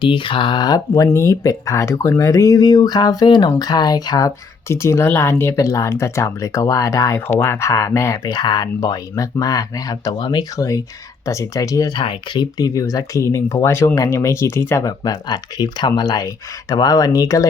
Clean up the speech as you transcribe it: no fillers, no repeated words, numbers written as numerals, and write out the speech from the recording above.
ดีครับ วันนี้เป็ดพาทุกคนมารีวิวคาเฟ่หนองคายครับ จริงๆแล้วร้านเนี้ยเป็นร้านประจำเลยก็ว่าได้ เพราะว่าพาแม่ไปทานบ่อยมากๆนะครับ แต่ว่าไม่เคยตัดสินใจที่จะถ่ายคลิปรีวิวสักทีหนึ่งเพราะว่าช่วงนั้นยังไม่คิดที่จะแบบอัดคลิปทำอะไร แต่ว่าวันนี้ก็เลย